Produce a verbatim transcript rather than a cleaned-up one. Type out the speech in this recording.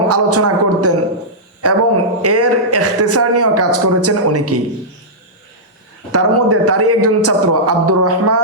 আলোচনা করতেন এবং এর ইখতিসার নিয়েও কাজ করেছেন অনেকেই। তার মধ্যে তারই একজন ছাত্র আব্দুর রহমান।